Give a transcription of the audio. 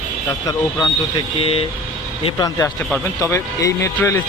রাস্তার ও প্রান্ত থেকে এ প্রান্তে আসতে পারবেন। তবে এই মেট্রো রেল।